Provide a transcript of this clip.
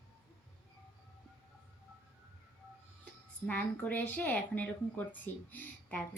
স্নান করে এসে এখন এরকম করছি। তারপরে।